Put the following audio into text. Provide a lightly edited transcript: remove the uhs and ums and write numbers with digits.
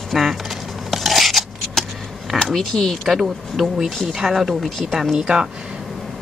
นะ วิธีก็ดูวิธีถ้าเราดูวิธีตามนี้ก็